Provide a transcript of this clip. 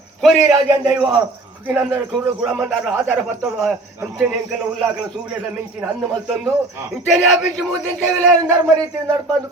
ಕೊರಿ ರಾಜನ್ ದೈವ ಕುಕಿನಂದರ ಕುರ ಕುರಮಂದಾರ ಆಧಾರ ಪತ್ತೊಂದು ಅಂಚನೆ ಎಂಕಲ ಉಲ್ಲಾಕಲ ಸೂರ್ಯದ ಮಿಂಚಿನ ಅಂದು ಮಲ್ತೊಂದು ಇಂಚನೆ ಆಪಿಂಚಿ ಮೂತಿನ ಧರ್ಮ ರೀತಿ ನಡ್ಪಂದು.